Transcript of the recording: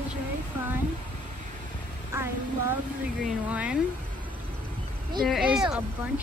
It's very fun. I love the green one. There is a bunch.